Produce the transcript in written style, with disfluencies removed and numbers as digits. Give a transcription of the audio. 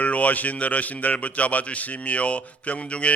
연로하신 어르신들 붙잡아 주시며 병중에